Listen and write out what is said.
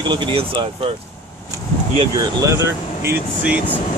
Take a look at the inside first. You have your leather heated seats.